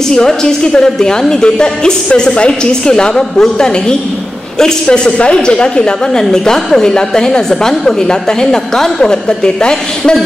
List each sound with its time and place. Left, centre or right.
0.1 s a woman's voice: centre